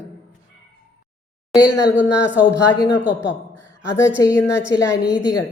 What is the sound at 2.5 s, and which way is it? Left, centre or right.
Speech, centre.